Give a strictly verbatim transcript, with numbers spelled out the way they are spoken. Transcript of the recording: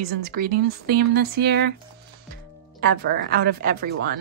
Season's Greetings theme this year ever out of everyone.